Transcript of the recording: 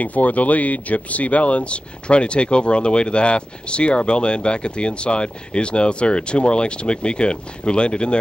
For the lead, Gypsy Balance trying to take over on the way to the half. CR Bellman back at the inside is now third. Two more lengths to McMeekin, who landed in there.